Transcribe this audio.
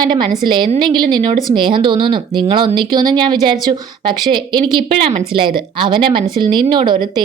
അവന്റെ മനസ്സിൽ എന്തെങ്കിലും നിന്നോട് സ്നേഹം തോന്നുമെന്നും നിങ്ങൾ ഒന്നിക്കുമെന്നും ഞാൻ വിചാരിച്ചു. പക്ഷേ എനിക്കിപ്പോഴാണ് മനസ്സിലായത് അവന്റെ മനസ്സിൽ നിന്നോട് ഒരു